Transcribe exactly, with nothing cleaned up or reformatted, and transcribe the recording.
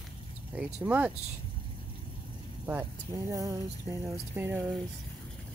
It's way too much. But tomatoes, tomatoes, tomatoes.